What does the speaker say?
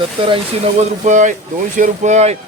70, 80, 90 रुपये, 200 रुपये.